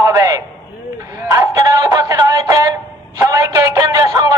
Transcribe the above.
হবে। আজকে যারা উপস্থিত হয়েছেন সবাইকে কেন্দ্রীয় সংগঠন।